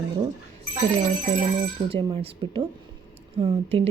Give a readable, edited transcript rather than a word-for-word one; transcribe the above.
ಸರಿ, ಅವ್ರ ಕೈಲೂ ಪೂಜೆ ಮಾಡಿಸ್ಬಿಟ್ಟು ತಿಂಡಿ.